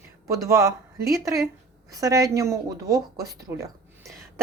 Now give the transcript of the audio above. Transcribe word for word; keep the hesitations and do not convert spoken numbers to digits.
По два літри в середньому у двох каструлях.